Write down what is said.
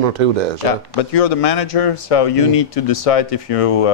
Or 2 days. Yeah, but you're the manager, so you need to decide if you